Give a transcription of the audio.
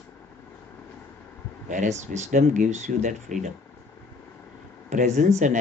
Whereas wisdom gives you that freedom. Presence and